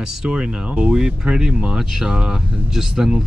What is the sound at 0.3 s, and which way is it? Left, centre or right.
Speech, right.